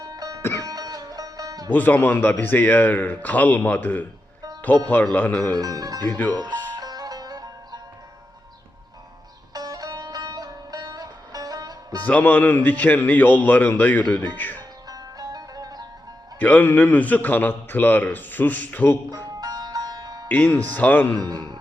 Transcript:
Bu zamanda bize yer kalmadı. Toparlanın, gidiyoruz. Zamanın dikenli yollarında yürüdük. Gönlümüzü kanattılar, sustuk. İnsan.